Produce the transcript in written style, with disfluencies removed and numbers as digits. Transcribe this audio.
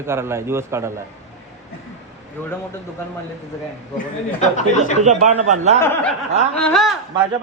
करायला आहे, दिवस काढायला आहे. एवढं मोठं दुकान बांधलं, तुझं काय? तुझ्या बाण बांधला हा? माझ्या.